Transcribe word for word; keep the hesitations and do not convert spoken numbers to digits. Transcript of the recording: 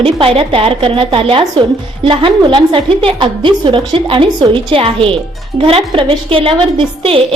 पायऱ्या तयार करण्यात आल्या असून लहान मुलांसाठी ते अगदी सुरक्षित आणि सोयीचे आहे. घरात प्रवेश केल्यावर दिसते.